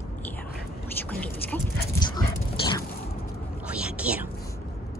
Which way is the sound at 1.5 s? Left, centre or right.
Centre.